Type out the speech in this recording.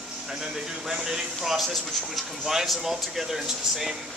And then they do the laminating process, which combines them all together into the same